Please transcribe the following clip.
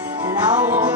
And I won't.